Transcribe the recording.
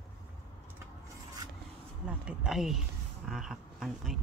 Lapit ay. Ahakpan ay.